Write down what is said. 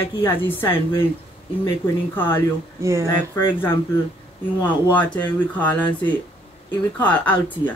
Like he has his sign when he make when he call you. Yeah. Like for example, he want water and we call and say, he will call Altia.